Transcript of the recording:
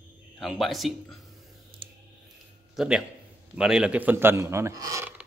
Hàng bãi xịn, rất đẹp. Và đây là cái phân tần của nó này.